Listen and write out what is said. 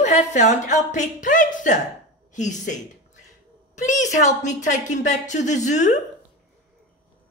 Have found our pet panther," he said. "Please help me take him back to the zoo."